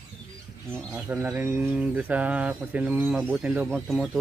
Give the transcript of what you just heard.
Asa na rin doon sa kung sino mabuting loob ang tumutulong.